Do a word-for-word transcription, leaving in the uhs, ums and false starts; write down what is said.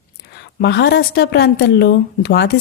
మహారాష్ట్ర ప్రాంతంలో ద్వాదశ.